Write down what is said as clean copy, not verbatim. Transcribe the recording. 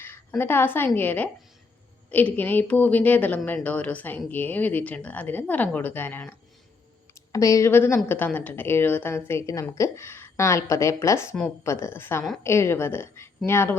എന്നിട്ട് ആ സംഖ്യയുടെ ഇരിക്കുന്ന ഈ പൂവിന്റെ ഇതളുമുണ്ട് ഓരോ സംഖ്യയും എഴുതിയിട്ടുണ്ട്. അതിന് നിറം കൊടുക്കാനാണ്. അപ്പോൾ 70 നമുക്ക് തന്നിട്ടുണ്ട്. 70 തന്നത്തേക്ക് നമുക്ക് 40 + 30 = 70. ഇനി 60.